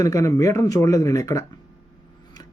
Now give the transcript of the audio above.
కానీ మీటర్ని చూడలేదు నేను ఎక్కడ.